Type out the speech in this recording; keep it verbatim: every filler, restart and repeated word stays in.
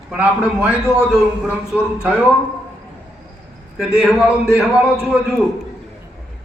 પણ આપણે મોય જોવો જો, હું બ્રહ્મ સ્વરૂપ થયો કે દેહવાળો ને દેહવાળો છું હજુ?